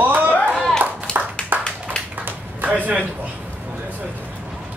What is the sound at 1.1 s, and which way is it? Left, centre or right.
Clapping, centre.